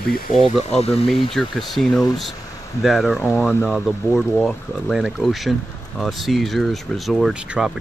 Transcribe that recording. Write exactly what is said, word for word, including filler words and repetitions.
Be all the other major casinos that are on uh, the boardwalk, Atlantic Ocean, uh, Caesars, Resorts, Tropic.